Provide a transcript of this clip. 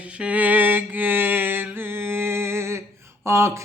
এসে গেলে। আঁখি।